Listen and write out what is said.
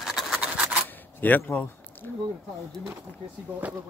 Yep. Close. You can go get a towel, Jimmy, in case you go.